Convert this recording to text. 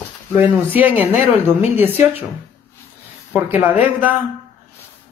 Lo denuncié en enero del 2018, porque la deuda